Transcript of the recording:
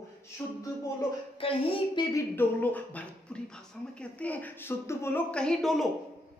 शुद्ध बोलो, कहीं पे भी डोलो। भरतपुरी भाषा में कहते हैं शुद्ध बोलो कहीं डोलो।